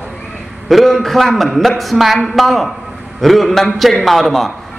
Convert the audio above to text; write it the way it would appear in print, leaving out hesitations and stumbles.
រឿងខ្លះមិននឹកស្មានដល់ រឿងហ្នឹងចេញមកទៅមក។